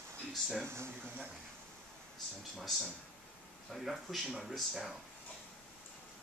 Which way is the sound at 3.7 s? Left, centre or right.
Centre.